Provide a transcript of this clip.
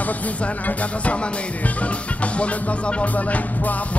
Ever since then I got the summer native. Well, it does about the lake proper.